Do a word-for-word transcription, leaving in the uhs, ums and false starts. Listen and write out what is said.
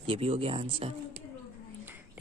ये भी हो गया आंसर।